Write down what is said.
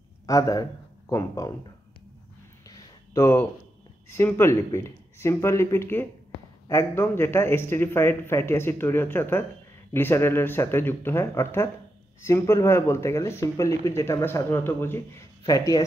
আদার compound. তো simple lipid, simple lipid কি? একদম যেটা এস্টেরিফাইড ফ্যাটি অ্যাসিড তৈরি হচ্ছে, অর্থাৎ গ্লিসারলের সাথে যুক্ত হয়। অর্থাৎ সিম্পলভাবে বলতে গেলে সিম্পল লিপিড যেটা আমরা সাধারণত বুঝি ফ্যাটি।